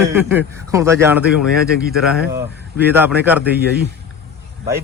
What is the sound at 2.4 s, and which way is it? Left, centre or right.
Speech, right.